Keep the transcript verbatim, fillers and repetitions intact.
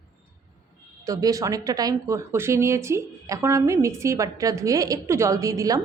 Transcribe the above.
তো বেশ অনেকটা টাইম কষিয়ে নিয়েছি। এখন আমি মিক্সি বাটিটা ধুয়ে একটু জল দিয়ে দিলাম।